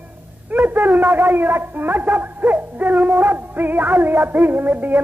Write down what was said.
مثل ما غيرك ما شاف فقد المربي على اليتيم.